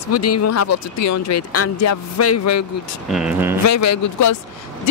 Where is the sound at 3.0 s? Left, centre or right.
Centre.